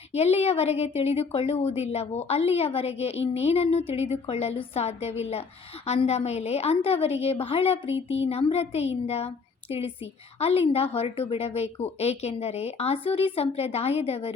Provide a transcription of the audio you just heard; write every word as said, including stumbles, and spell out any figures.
ಎಲ್ಲಿಯವರೆಗೆ ತಿಳಿದುಕೊಳ್ಳುವುದಿಲ್ಲವೋ ಅಲ್ಲಿಯವರೆಗೆ ಇನ್ನೇನನ್ನು ತಿಳಿದುಕೊಳ್ಳಲು ಸಾಧ್ಯವಿಲ್ಲ. ಅಂದ ಮೇಲೆ ಅಂಥವರಿಗೆ ಬಹಳ ಪ್ರೀತಿ ನಮ್ರತೆಯಿಂದ ತಿಳಿಸಿ ಅಲ್ಲಿಂದ ಹೊರಟು ಬಿಡಬೇಕು. ಏಕೆಂದರೆ ಆಸುರಿ ಸಂಪ್ರದಾಯದವರು.